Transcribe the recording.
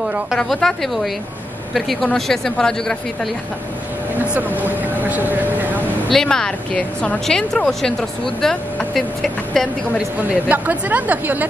Ora votate voi per chi conoscesse un po' la geografia italiana. E non sono molti a conoscere la geografia italiana. Le Marche sono centro o centro-sud? Attenti, attenti come rispondete. No, considerando che io ho letto